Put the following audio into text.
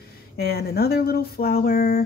And another little flower.